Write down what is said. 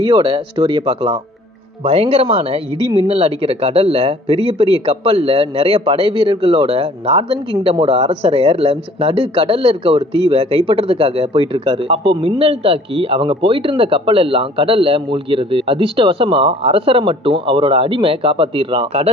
யோட ஸ்டோரியை பார்க்கலாம். பயங்கரமான இடி மின்னல் அடிக்கிற கடல்ல பெரிய பெரிய கப்பல்ல நிறைய படை வீரர்களோட நார்தன் கிங்டமோட அரசர் ஏர்லம்ஸ் நடு கடல்ல இருக்க ஒரு தீவை கைப்பற்றுறதுக்காக போயிட்டு இருக்காரு. அப்போ மின்னல் தாக்கி அவங்க போயிட்டு இருந்த கப்பல் எல்லாம் கடல்ல மூழ்கிறது. அதிர்ஷ்டவசமா அரசரை மட்டும் அவரோட அடிமை காப்பாத்திடுறான். கடல்.